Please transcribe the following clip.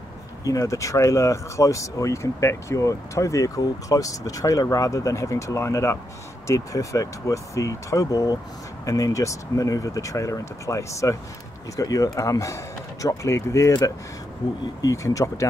you know, the trailer close, or you can back your tow vehicle close to the trailer rather than having to line it up dead perfect with the towball and then just maneuver the trailer into place. So you've got your drop leg there that you can drop it down.